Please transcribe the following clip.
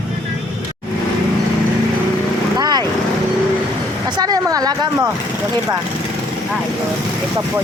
Nay, nasaan yung mga alaga mo? Yung iba? Ah, ayun. Ito po.